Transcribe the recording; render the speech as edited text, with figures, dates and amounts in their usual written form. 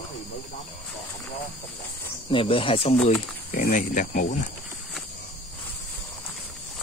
Này B260, cái này đặt mũ nè.